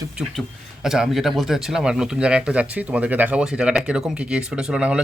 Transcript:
চুপ চুপ চুপ। আচ্ছা, আমি যেটা বলতে চাচ্ছিলাম, আর নতুন জায়গায় একটা যাচ্ছি, তোমাদেরকে দেখাবো সেই জায়গাটা কীরকম, কী কী এক্সপিরিয়েন্স হলো না হলো।